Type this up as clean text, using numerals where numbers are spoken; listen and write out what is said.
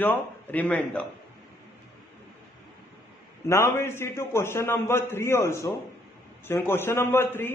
Your remainder. Now we'll see to question number 3 also. So in question number 3,